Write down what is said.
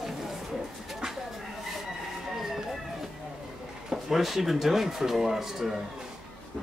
What has she been doing for the last?